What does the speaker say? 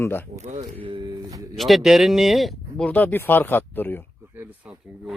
O da İşte derinliği burada bir fark attırıyor. 40-50 santim gibi.